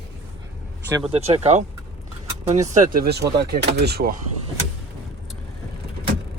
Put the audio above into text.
Już nie będę czekał. No niestety wyszło tak, jak wyszło.